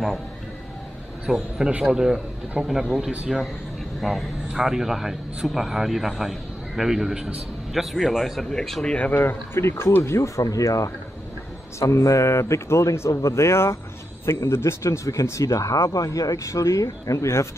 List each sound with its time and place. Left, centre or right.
1.3 s a man's voice: centre
3.0 s a man's voice: right
4.0 s speech: centre
8.5 s speech: centre
8.8 s speech: left
9.2 s speech: left
9.6 s speech: left
10.0 s speech: left